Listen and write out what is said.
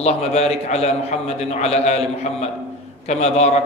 اللهم بارك على محمد وعلى آل محمد كما باركت.